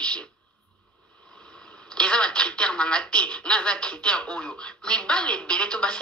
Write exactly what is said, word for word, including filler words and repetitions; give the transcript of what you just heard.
Eza bacritère na nga te, nga aza critère oyo mibali ebele to basi.